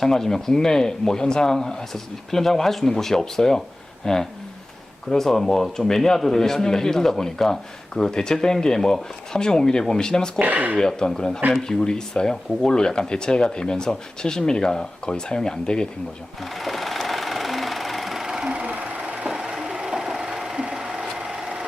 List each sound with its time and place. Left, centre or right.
0.0 s speech: centre
10.3 s speech: right
10.8 s speech: centre
16.4 s sewing machine: centre; by 18.8 s right
18.9 s a sound: right